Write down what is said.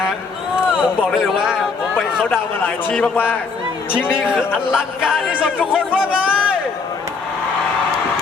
ผมบอกได้เลยว่า ผมไปเขาน์ดาวน์มาหลายที่มากๆ ที่นี่คืออลังการที่สุดทุกคนว่าไง?